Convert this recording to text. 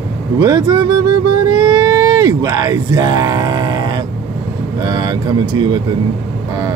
What's up, everybody? What's up? I'm coming to you with a